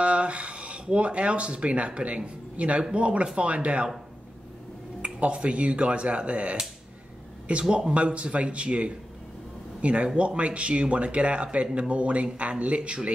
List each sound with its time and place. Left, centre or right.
0.0 s speech: right
5.0 s speech: right